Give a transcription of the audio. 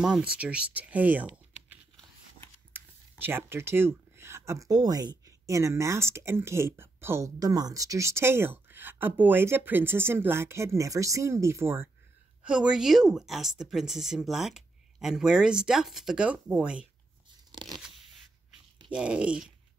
Monster's Tail. Chapter 2. A boy in a mask and cape pulled the monster's tail. A boy the Princess in Black had never seen before. "Who are you?" asked the Princess in Black. "And where is Duff, the goat boy?" Yay!